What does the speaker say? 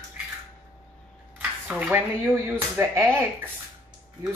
So when you use the eggs, you